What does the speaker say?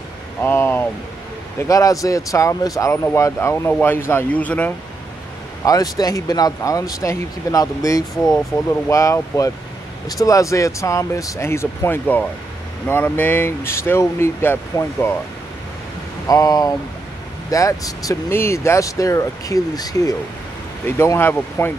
They got Isaiah Thomas. I don't know why he's not using him. I understand he's been out. I understand he's been out the league for a little while, but it's still Isaiah Thomas, and he's a point guard. You know what I mean? You still need that point guard. That's, to me, that's their Achilles heel. They don't have a point